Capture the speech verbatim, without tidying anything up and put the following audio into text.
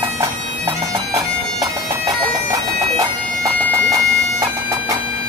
(no speech)